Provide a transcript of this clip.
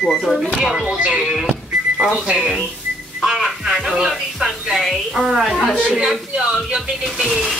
So it'll be fine. Yeah, we'll do. Okay then. All right, hon. Have a lovely Sunday. All right, you too. Your mini me.